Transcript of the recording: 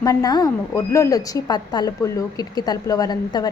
మొన్న ఒడ్లోళ్ళు వచ్చి తలుపులు, కిటికీ తలుపులు వారంతా.